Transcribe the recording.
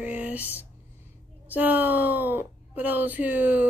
So, for those who